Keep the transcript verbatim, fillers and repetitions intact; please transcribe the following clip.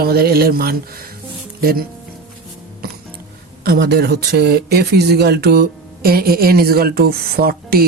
আমাদের এল এর মান। দেন আমাদের হচ্ছে F is equal to N is equal to forty.